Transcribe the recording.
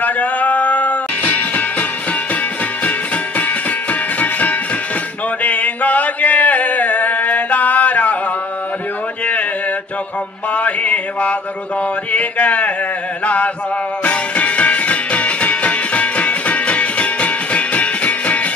ନଲିଙ୍ଗ Kedar ଭ୍ୟୁଜେ ଚଖମ୍ବାହି ବାଦରୁଦରି Kailash.